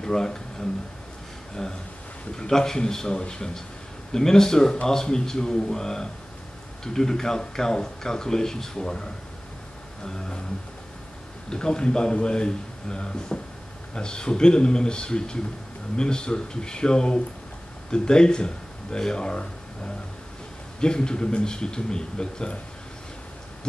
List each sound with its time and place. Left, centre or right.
0.0 s speech: centre
11.5 s a man's voice: left
20.8 s a man's voice: left